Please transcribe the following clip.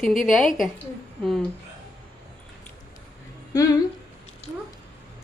ತಿಂದಿದ್ಯಾ ಈಗ? ಹ್ಞೂ.